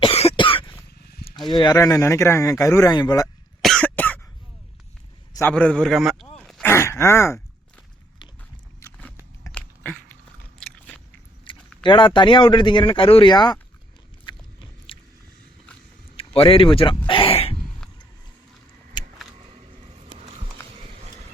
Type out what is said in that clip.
ஐயோ, யாரோ என்ன நினைக்கிறாங்க, கருவுறாங்க போல சாப்பிட்றது பொறுக்காம. ஆ ஏடா தனியாக விட்டுட்டு திங்கிறேன்னு கருவுறியா? ஒரே ஏறி போச்சிடும்.